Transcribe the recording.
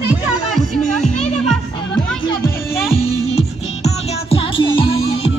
Tekrar başlıyoruz. Neyle başlayalım? Hangi hareketle? Sen söyle, hangi?